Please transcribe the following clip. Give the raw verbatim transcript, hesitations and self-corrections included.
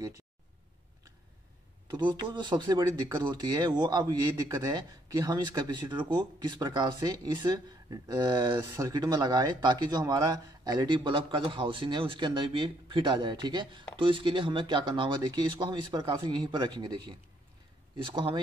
तो दोस्तों जो सबसे बड़ी दिक्कत होती है वो अब ये दिक्कत है कि हम इस कैपेसिटर को किस प्रकार से इस सर्किट में लगाए ताकि जो हमारा L E D bulb का जो हाउसिंग है उसके अंदर भी फिट आ जाए, ठीक है। तो इसके लिए हमें क्या करना होगा, देखिए इसको हम इस प्रकार से यहीं पर रखेंगे। देखिए इसको हमें।